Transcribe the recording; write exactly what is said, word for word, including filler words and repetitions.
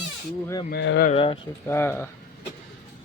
તું હે મેરા રાસ્તા.